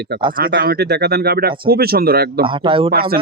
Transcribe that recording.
হাঁটা হাঁটি দেখা দেন গাবিটা খুবই সুন্দর একদম। হাঁটায়।